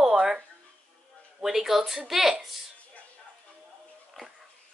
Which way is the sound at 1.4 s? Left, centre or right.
Centre.